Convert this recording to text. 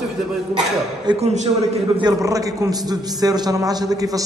دابا يكون مشى. يكون مشى، ولكن الباب ديال برا كيكون مسدود بالساروت. أنا ما عرفتش هذا كيفاش.